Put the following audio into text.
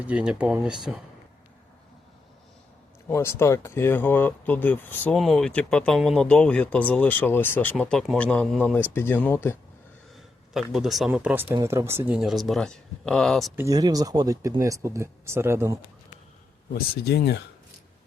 Сидіння повністю. Ось так я його туди всунув, і типу там воно довге, то залишилося шматок, можна на низ підігнути. Так буде саме просто і не треба сидіння розбирати. А з підігрів заходить під низ туди, всередину. Ось сидіння.